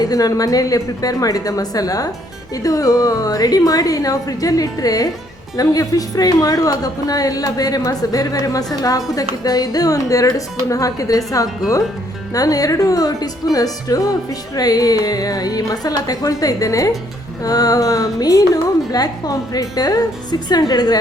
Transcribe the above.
ಇದು ನಾನು ಮನೆಯಲ್ಲೇ ಪ್ರಿಪೇರ್ ಮಾಡಿದ ಮಸಾಲ. ಇದು ರೆಡಿ ಮಾಡಿ ನಾವು ಫ್ರಿಜ್ಜಲ್ಲಿ ಇಟ್ಟರೆ ನಮಗೆ ಫಿಶ್ ಫ್ರೈ ಮಾಡುವಾಗ ಪುನಃ ಎಲ್ಲ ಬೇರೆ ಬೇರೆ ಮಸಾಲ ಹಾಕೋದಕ್ಕಿಂತ ಇದು ಒಂದು 2 ಸ್ಪೂನ್ ಹಾಕಿದರೆ ಸಾಕು. ನಾನು 2 ಟೀ ಸ್ಪೂನಷ್ಟು ಫಿಶ್ ಫ್ರೈ ಈ ಮಸಾಲ ತಗೊಳ್ತಾ ಇದ್ದೇನೆ. ಮೀನು black pomfret 600 gram.